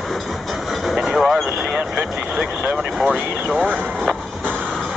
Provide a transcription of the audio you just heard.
And you are the CN 5674 East, over?